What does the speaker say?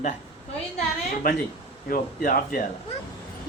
పోయిందానే? ఇప్పుడు బంద్ చెయ్యి. ఇగో ఇది ఆఫ్ చేయాలి.